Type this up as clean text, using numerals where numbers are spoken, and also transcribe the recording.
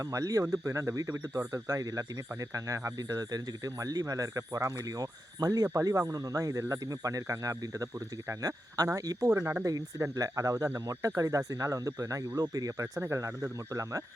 மல்லியை வந்து இப்போ அந்த வீட்டை விட்டு துரத்துக்கு தான் இது எல்லாத்தையுமே பண்ணியிருக்காங்க அப்படின்றத தெரிஞ்சுக்கிட்டு மல்லி மேலே இருக்கிற பொறாமையிலையும் மல்லியை பழி வாங்கணும்னு தான் இது எல்லாத்தையுமே பண்ணியிருக்காங்க அப்படின்றத புரிஞ்சுக்கிட்டாங்க. ஆனால் இப்போ ஒரு நடந்த இன்சிடென்ட்ல, அதாவது அந்த மொட்டை கடிதாசினால் வந்து இப்போ இவ்வளோ பெரிய பிரச்சனைகள் நடந்தது மட்டும் இல்லாமல்